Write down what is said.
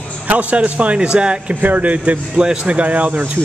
How satisfying is that compared to blasting the guy out there in 2